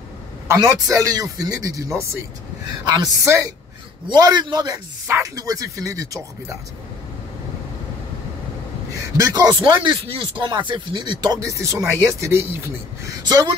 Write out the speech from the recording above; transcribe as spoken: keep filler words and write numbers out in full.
I'm not telling you Finidi did not say it. I'm saying, what if not exactly what Finidi talk about that? Because when this news come and say Finidi talk this is on yesterday evening. So even